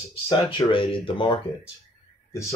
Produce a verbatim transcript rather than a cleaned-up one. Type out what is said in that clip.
Saturated the market. This